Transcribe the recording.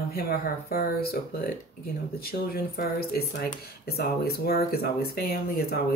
him or her first, or put, you know, the children first. It's like, it's always work, it's always family, it's always